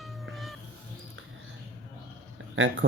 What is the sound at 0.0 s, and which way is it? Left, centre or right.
Cat, centre.